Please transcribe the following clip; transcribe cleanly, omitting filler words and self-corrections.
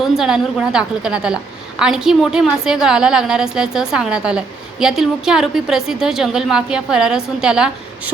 2 जणांवर गुन्हा दाखल करण्यात आला. आणखी मोठे मासे गळाला लागणार असल्याचं सांगण्यात आलं. यातील मुख्य आरोपी प्रसिद्ध जंगल माफिया फरार असून त्याला.